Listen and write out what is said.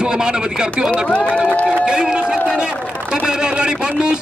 ठुलो मानव अधिकार, त्योभन्दा ठुलो मानव अधिकार केही हुन सक्दैन। तपाईँहरू अगाडि बढ्नुहोस्।